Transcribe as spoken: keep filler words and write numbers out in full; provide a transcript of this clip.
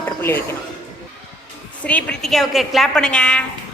முற்றுப்புள்ளி வைக்கணும். ஸ்ரீ பிரித்திகாவுக்கு கிளாப் பண்ணுங்க.